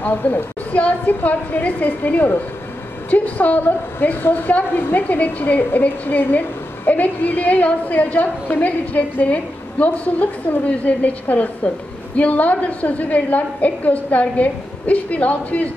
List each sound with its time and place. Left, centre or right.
0.0 s a woman's voice: left